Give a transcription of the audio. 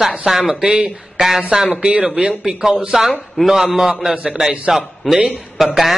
សាមគ្គី ការសាមគ្គីរវាងភិក្ខុសង្ឃនាំមកនៅសេចក្តីសុខនេះប្រការ។